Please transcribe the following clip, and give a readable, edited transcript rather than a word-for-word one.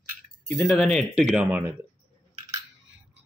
ഇതിന്റെ തന്നെ 8 ഗ്രാമാണിത്.